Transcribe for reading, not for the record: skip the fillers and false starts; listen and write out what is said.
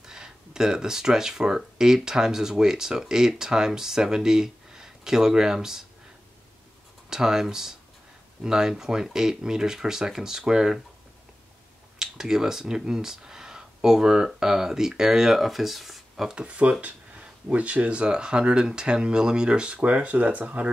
The stretch for 8 times his weight, so 8 times 70 kilograms times 9.8 meters per second squared to give us newtons over the area of the foot, which is 110 millimeters square. So that's